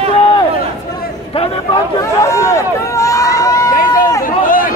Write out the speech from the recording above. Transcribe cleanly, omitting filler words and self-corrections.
Keine Bank.